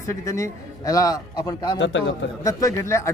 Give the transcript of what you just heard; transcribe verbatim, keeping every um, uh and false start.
त्यांनी याला आपण काय म्हणतो, दत्तक घेतले.